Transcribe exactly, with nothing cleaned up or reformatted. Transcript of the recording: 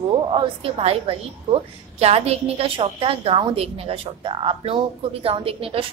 वो और उसके भाई वलीद को क्या देखने का शौक था? गांव देखने का शौक था। आप लोगों को भी गांव देखने का।